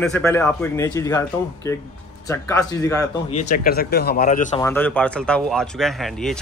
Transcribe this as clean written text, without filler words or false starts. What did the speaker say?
से पहले आपको एक नई चीज़ दिखा देता हूँ कि एक चक्कास चीज़ दिखा देता हूँ। ये चेक कर सकते हो, हमारा जो सामान था, जो पार्सल था, वो आ चुका है। एंड ये।